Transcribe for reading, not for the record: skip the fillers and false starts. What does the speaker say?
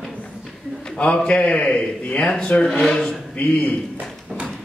Okay, the answer is B.